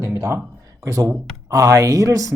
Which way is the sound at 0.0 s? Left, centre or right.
Right.